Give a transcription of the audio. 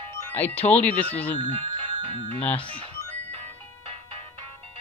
I told you this was a mess.